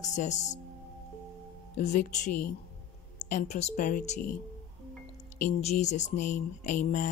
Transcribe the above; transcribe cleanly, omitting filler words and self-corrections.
Success, victory, and prosperity. In Jesus' name, amen.